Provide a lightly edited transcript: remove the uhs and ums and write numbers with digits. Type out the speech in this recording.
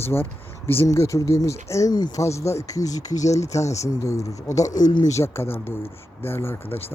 Var. Bizim götürdüğümüz en fazla 200-250 tanesini doyurur. O da ölmeyecek kadar doyurur değerli arkadaşlar.